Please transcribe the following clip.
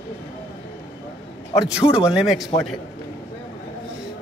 और झूठ बोलने में एक्सपर्ट है।